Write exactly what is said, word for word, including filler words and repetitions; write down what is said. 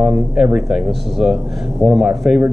On everything. This is a, one of my favorite.